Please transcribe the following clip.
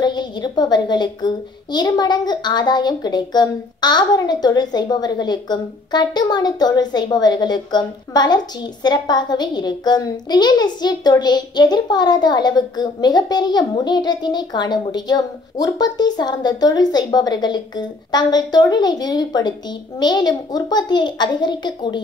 துறையில் இருப்பவர்களுக்கு இருமடங்கு ஆதாயம் கிடைக்கும். ஆபரண தொழில் செய்பவர்களுக்கும் கட்டுமான தொழில் செய்பவர்களுக்கும் வளர்ச்சி சிறப்பாகவே இருக்கும். ரியல் எஸ்டேட் தொழிலில் எதிர்பாராத அளவுக்கு மிகப்பெரிய முன்னேற்றத்தினை காண முடியும். உற்பத்தி சார்ந்த தொழில் செய்பவர்களுக்கு தங்கள் தொழிலை விரிவுபடுத்தி மேலும் உற்பத்தியை அதிகரிக்கக்கூடிய